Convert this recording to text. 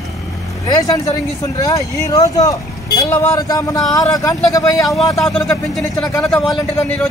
Ration సరింగిస్తుండ్రా. ఈ రోజు తెల్లవారుజామున 6 గంటలకు పోయి అవ్వాతాతలకు పింఛనిచ్చిన ఘనత వాలంటీర్లని ఈరోజు.